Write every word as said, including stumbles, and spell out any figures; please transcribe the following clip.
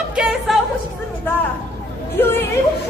함께 싸우고 싶습니다. 이후에 일곱 시.